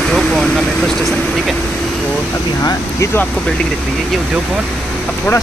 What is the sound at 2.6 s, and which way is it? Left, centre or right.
Speech, left.